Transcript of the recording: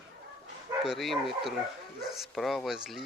Периметру справа, зліва.